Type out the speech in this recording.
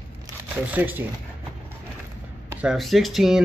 So 16. So I have 16.